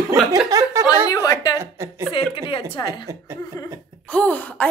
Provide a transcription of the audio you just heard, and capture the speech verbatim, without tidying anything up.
Only water सेहत के लिए अच्छा है। हो।